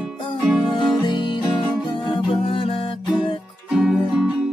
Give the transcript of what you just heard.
आउँदैन भावनाका कुरा।